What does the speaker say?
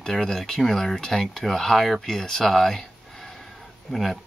There, the accumulator tank to a higher PSI. I'm going to